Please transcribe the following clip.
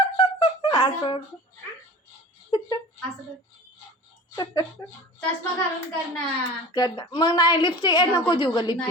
असं. असं कर. चष्मा घालून कर ना. मग नाही, लिपस्टिक नको देऊ ग लिपस्टिक.